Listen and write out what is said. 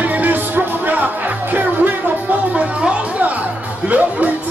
Any stronger, I can't wait a moment longer. Lovely.